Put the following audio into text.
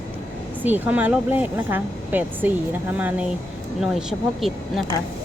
4เข้ามารอบแรกนะคะ84นะคะมาในหน่วยเฉพาะกิจนะคะ